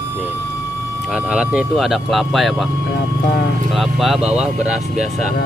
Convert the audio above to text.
Nih, alat-alatnya itu ada kelapa ya Pak. Kelapa. Kelapa, bawah beras biasa.